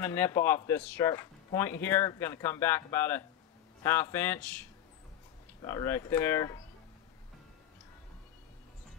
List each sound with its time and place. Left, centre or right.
0.0 s speech: centre